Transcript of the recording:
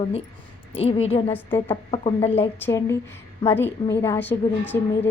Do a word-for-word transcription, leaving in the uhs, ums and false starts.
ఈ వీడియో నచ్చితే తప్పకుండా లైక్ చేయండి. మరి మీ రాశి గురించి మీరు.